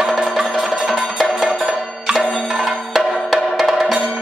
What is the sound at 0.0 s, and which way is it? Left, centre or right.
Music, centre.